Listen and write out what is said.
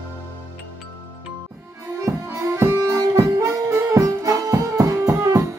(no speech)